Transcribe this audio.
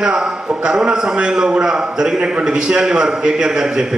ఒక కరోనా సమయంలో కూడా జరిగినటువంటి విషయాల్ని వారు కేటీఆర్ గారికి చెప్పారు.